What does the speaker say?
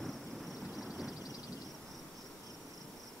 (no speech)